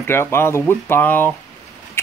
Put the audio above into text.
Out by the woodpile.